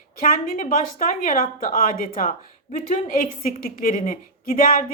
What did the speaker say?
Kendini baştan yarattı adeta. Bütün eksikliklerini giderdi.